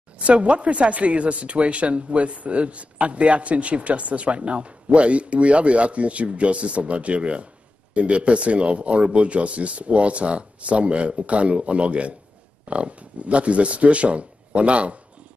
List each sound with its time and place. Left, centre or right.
0.2 s speech: right